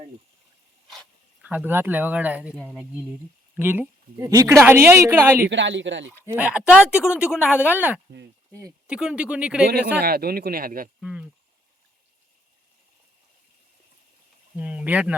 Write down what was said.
हात घातलाय बघा डायरेक्ट. यायला गेली रे. गेली, इकडे आली, ये इकडे आली. इकडे आली, इकडे आली. आता तिकडून तिकडून हात घाल ना. तिकडून तिकडून इकडे इकडे. दोन्ही कोणी, हा, दोन्ही कोणी हात घाल. भेटणार.